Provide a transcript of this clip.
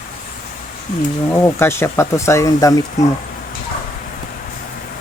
Oh, kasya pa to sa yung damit mo.